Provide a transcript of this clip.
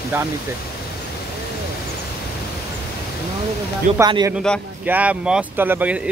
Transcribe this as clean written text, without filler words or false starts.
दामी चाहिँ। यो पानी हेर्नु त क्या मस्त।